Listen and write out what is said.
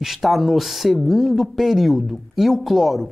está no segundo período. E o cloro?